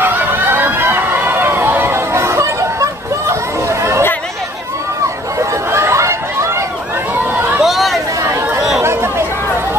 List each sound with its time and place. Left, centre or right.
0.0 s a sound: right
1.6 s chatter: right
5.4 s chatter: right
7.6 s chatter: centre
8.2 s chatter: right